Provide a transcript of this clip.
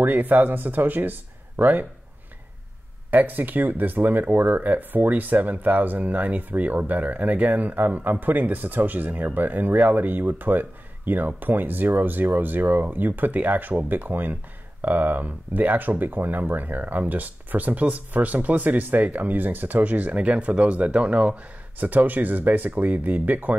48,000 Satoshis, right? Execute this limit order at 47,093 or better. And again, I'm putting the Satoshis in here, but in reality, you would put, you know, 0.000, you put the actual Bitcoin number in here. I'm just, for simplicity's sake, I'm using Satoshis. And again, for those that don't know, Satoshis is basically the Bitcoin.